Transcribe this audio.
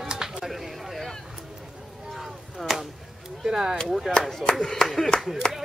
Good eye. Four guys on the team.